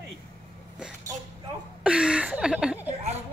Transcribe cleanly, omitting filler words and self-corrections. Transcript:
Oh, oh. You're out of